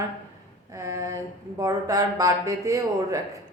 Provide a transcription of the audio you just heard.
বড়টার বার্থডেতে ওর এক।